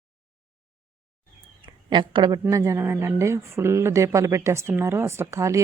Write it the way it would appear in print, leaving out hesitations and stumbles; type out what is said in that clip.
ఎక్కడ పెట్టినా జనమేనండి. ఫుల్ దీపాలు పెట్టేస్తున్నారు. అసలు ఖాళీ.